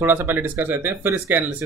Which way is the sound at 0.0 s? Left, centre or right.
Right.